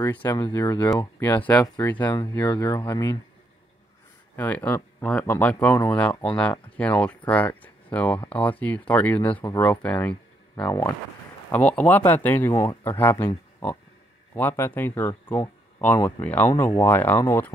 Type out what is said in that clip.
3700, BSF 3700, I mean. Anyway, my phone on that channel is cracked, so I'll have to start using this one for railfanning now on. A lot of bad things are happening. A lot of bad things are going on with me. I don't know why. I don't know what's